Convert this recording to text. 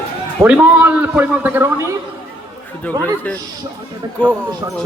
পরিমল, পরিমল থেকে রনি। সুযোগ রয়েছে।